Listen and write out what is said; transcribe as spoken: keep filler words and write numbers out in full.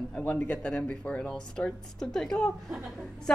I wanted to get that in before it all starts to take off. So.